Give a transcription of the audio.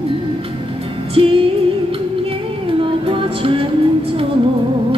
今夜落花沉重。